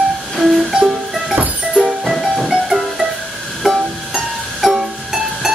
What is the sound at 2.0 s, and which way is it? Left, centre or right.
Music, centre.